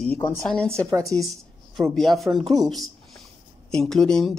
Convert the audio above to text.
Concerning separatist pro-Biafran groups, including